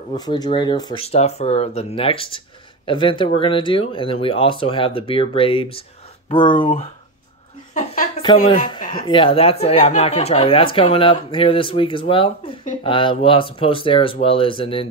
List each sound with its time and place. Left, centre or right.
0.1 s speech: centre
7.7 s a sound: left
9.0 s speech: left